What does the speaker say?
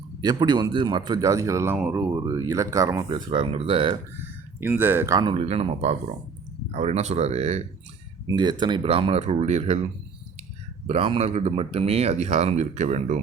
எப்படி வந்து மற்ற ஜாதிகளெல்லாம் ஒரு ஒரு இலக்காரமாக பேசுகிறாருங்கிறத இந்த காணொலியில் நம்ம பார்க்குறோம். அவர் என்ன சொல்கிறாரு? இங்கே எத்தனை பிராமணர்கள் உள்ளீர்கள்? பிராமணர்களிடம் மட்டுமே அதிகாரம் இருக்க வேண்டும்.